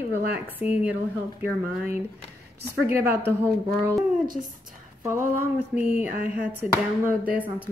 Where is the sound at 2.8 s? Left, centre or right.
Centre.